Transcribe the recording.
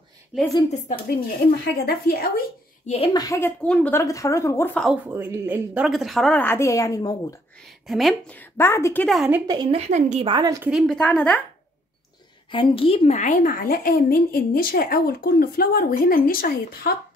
لازم تستخدمي يا اما حاجة دافيه قوي، يا اما حاجة تكون بدرجة حرارة الغرفة أو درجه الحرارة العادية يعني الموجودة. تمام. بعد كده هنبدا ان إحنا نجيب على الكريم بتاعنا ده، هنجيب معاه معلقه من النشا أو ال corn flour، وهنا النشا هيتحط.